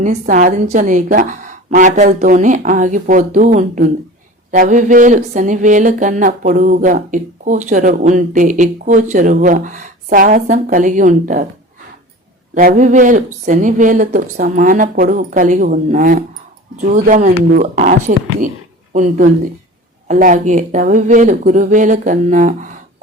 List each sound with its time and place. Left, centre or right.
0.0 s speech: right
12.5 s speech: right